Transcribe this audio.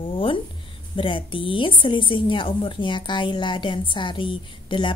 Berarti selisihnya umurnya Kaila dan Sari 8